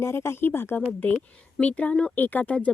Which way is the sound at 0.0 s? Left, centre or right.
Left.